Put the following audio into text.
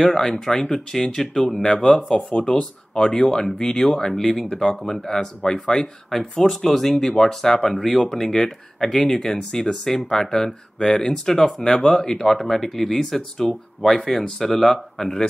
Here I'm trying to change it to never for photos, audio and video. I'm leaving the document as Wi-Fi. I'm force closing the WhatsApp and reopening it. Again, you can see the same pattern where instead of never, it automatically resets to Wi-Fi and cellular and rest.